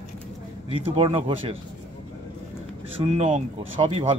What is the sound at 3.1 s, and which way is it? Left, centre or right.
A man's voice, right.